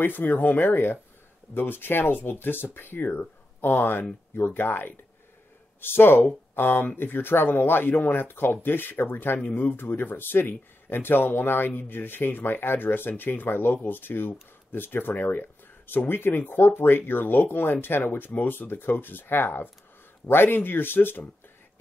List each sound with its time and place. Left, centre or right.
0.0 s speech: left